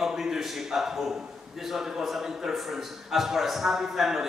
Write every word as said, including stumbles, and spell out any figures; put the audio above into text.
Of leadership at home. This is what we call some interference as far as happy family.